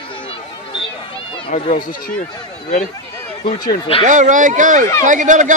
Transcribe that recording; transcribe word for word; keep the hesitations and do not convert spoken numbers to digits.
All right, girls, let's cheer. You ready? Who we cheering for? Go, Ray, go. Take it, Bella, go.